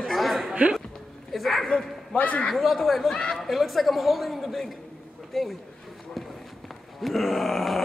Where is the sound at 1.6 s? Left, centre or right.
Centre.